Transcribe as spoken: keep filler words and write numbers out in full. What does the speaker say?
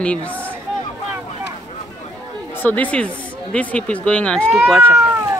Leaves. So this is this heap is going at two kwacha.